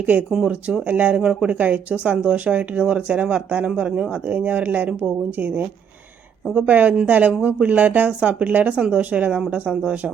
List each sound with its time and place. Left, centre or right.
0.0 s speech: right
0.4 s speech: centre
0.9 s speech: right
1.2 s speech: centre
1.5 s speech: right
6.7 s speech: right